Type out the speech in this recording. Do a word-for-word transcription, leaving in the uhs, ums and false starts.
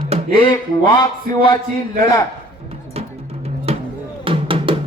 एक वाघ सिंहाची लढत.